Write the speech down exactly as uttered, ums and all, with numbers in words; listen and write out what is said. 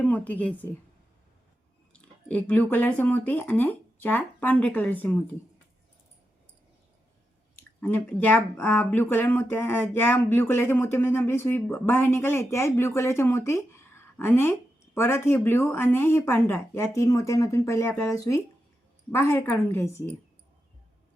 मोती घ्यायचे, एक ब्लू कलरचे मोती आणि चार पांढरे कलरचे मोती. आणि ज्या ब्लू कलर मोत्या ज्या ब्लू कलरच्या मोतीमधून आपली सुई बाहेर निघाली, त्याच ब्लू कलरचे मोती आणि परत हे ब्लू आणि हे पांढरा, या तीन मोत्यांमधून पहिले आपल्याला सुई बाहेर काढून घ्यायची आहे.